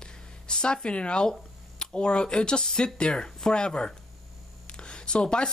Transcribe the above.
siphon it out, or it'll just sit there forever. So by